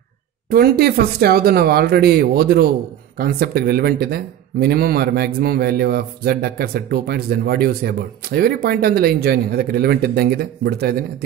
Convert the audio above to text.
21st ಯಾವುದು ನಾವು already ಓದಿರೋ ಕಾನ್ಸೆಪ್ಟ್ಗೆ relevant ಇದೆ. Minimum or maximum value of z occurs at 2 points, then what you say about every point on the line joining. ಅದಕ್ಕೆ relevant ಇದ್ದಂಗಿದೆ, ಬಿಡ್ತಾ ಇದ್ದೀನಿ.